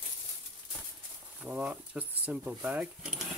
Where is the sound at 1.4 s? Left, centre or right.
Centre.